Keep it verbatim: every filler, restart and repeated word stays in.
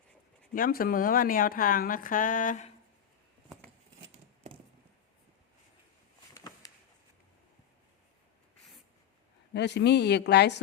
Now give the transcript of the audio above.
ย้ำเสมอว่าแนวทางนะคะ เดี๋ยวสิมีอีกหลาย